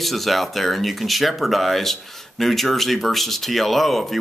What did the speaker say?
Out there, and you can Shepardize New Jersey versus TLO if you